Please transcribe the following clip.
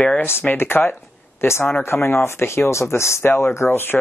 Barris made the cut. This honor coming off the heels of the stellar girls' trip.